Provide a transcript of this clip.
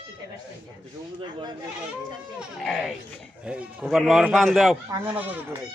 খোকন মামার পান দাও।